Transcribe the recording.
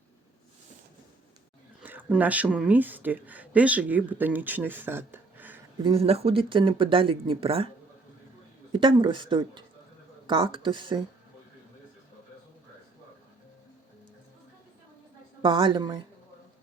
У нашому місті теж є ботанічний сад. Він знаходиться неподалік Дніпра, і там ростуть кактуси, пальми.